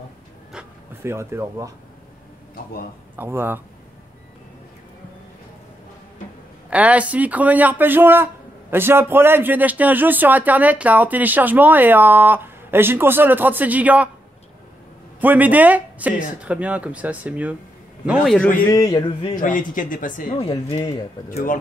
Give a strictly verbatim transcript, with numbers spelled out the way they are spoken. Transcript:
On fait rater le revoir. Au revoir. Au revoir. Eh, c'est Micromania Arpajon là. J'ai un problème, je viens d'acheter un jeu sur internet là, en téléchargement et, euh, et j'ai une console de trente-sept gigas. Vous pouvez m'aider? C'est très bien, comme ça c'est mieux. Non, il y a le V, il y a le V. Je voyais l'étiquette dépasser. Non, il y a le V, il y a pas de... Tu veux voir.